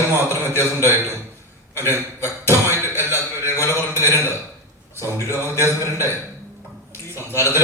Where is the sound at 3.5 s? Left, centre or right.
Left.